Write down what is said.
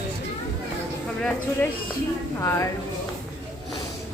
আমরা চলে এসেছি আর।